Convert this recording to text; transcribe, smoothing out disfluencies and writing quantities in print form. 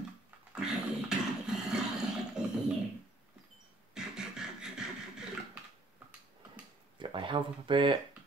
Get my health up a bit.